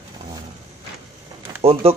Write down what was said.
Untuk